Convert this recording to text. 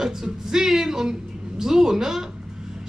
Euch zu sehen und so, ne?